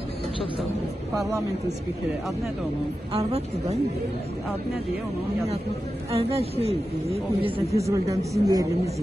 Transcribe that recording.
Çox sağ olun. Parlamentin spikeri. Adı nədir onun? Arvaddır da indi. Adı nədir onun? Əvvəl şey idi, bilirsən, Füzulidən bizim yerlimiz.